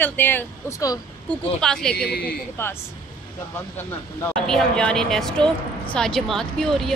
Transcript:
चलते हैं उसको कुकू के पास लेके, वो कुकू के पास। बंद करना। अभी हम जा रहे हैं नेस्टो, साथ जमात भी हो रही है।